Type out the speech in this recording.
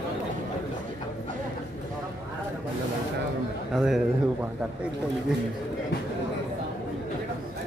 അതെ, കട്ടയില്ല എനിക്ക്.